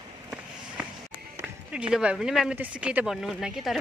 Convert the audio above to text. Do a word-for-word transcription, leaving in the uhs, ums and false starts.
ढिलो भयो भने म्यामले त्यस्तो केही त भन्नुहुन्न कि, तर।